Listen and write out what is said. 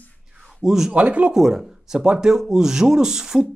Olha que loucura. Você pode ter os juros futuros.